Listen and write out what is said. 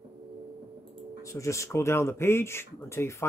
So just scroll down the page until you find